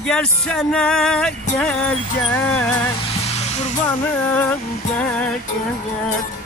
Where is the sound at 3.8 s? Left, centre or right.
Centre.